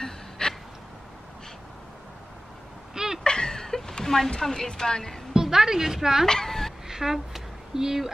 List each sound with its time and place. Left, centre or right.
0.0 s gasp: centre
2.9 s a sound: centre
3.3 s chuckle: centre
4.3 s a woman's voice: centre
5.3 s a woman's voice: centre
6.2 s speech: centre
6.9 s a sound: centre